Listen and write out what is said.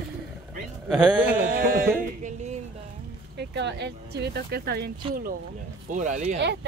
Ay, qué linda. Es que el chivito que está bien chulo. Pura lija. Este.